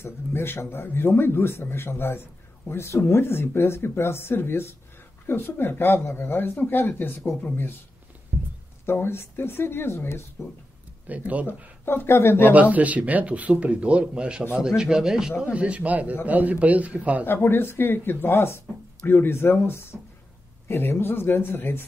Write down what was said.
Merchandising, virou uma indústria merchandising. Hoje são muitas empresas que prestam serviço, porque o supermercado, na verdade, eles não querem ter esse compromisso. Então, eles terceirizam isso tudo. Tem todo. Então, tu quer vender o abastecimento, o supridor, como era chamado antigamente, não existe mais, né? As empresas que fazem. É por isso que nós priorizamos, queremos as grandes redes.